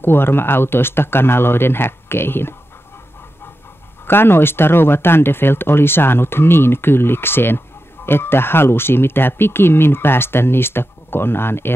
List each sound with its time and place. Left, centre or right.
0.0 s speech: left
4.1 s speech: left